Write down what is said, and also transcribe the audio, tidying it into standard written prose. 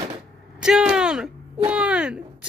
Down. 1,